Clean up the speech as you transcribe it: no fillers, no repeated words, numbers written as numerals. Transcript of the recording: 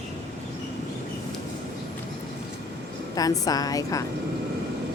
ด้านซ้ายค่ะ